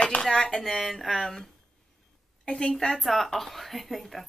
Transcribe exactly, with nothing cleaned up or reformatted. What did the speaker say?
I do that, and then um, I think that's all. Oh, I think that's